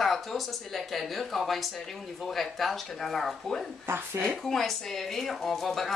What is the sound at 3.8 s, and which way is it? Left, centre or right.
Speech, right.